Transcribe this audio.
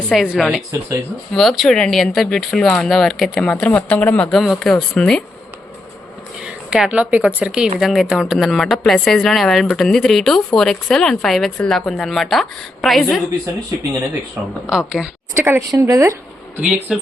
Size లోనే. XL size. Work చూడండి, ఎంత బ్యూటిఫుల్ గా ఉందో. వర్క్ అయితే మాత్రం మొత్తం కూడా మగ్గం వర్కే వస్తుంది. క్యాటలాగ్ పిక్ వచ్చేసరికి ఈ విధంగా అయితే ఉంటుంది అనమాట. ప్లస్ సైజ్ లోనే అవైలబుల్ ఉంది. 3 to 4XL and 5XL దాకా ఉందన్నమాట. ప్రైస్? రూపీస్ అండి. షిప్పింగ్ అనేది ఎక్స్ట్రా ఉంటుంది. Okay, next collection, brother. 3XL.